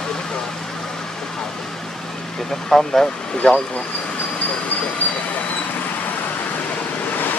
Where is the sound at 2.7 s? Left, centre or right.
Centre.